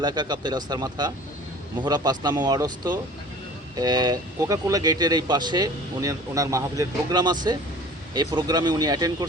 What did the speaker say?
এলাকা কাপ্তাই রাস্তার মাথা মোহরা ৫ নম্বর ওয়ার্ডস্থ কোকাকোলা গেটের এই পাশে ওনার মাহফিলের প্রোগ্রাম আছে। এই প্রোগ্রামে উনি অ্যাটেন্ড করছেন।